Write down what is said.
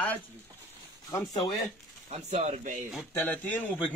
خمسة وإيه؟ 45. وب 30 وبجنيه.